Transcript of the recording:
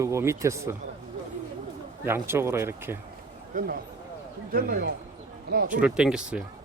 그리고 밑에서 양쪽으로 이렇게 됐나? 됐나요? 하나, 줄을 당겼어요.